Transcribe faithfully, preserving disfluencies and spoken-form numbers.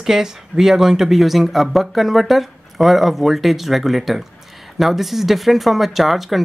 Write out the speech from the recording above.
Case, we are going to be using a buck converter or a voltage regulator. Now this is different from a charge controller.